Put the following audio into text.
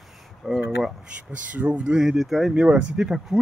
Voilà, je sais pas si je vais vous donner les détails, mais voilà, c'était pas cool.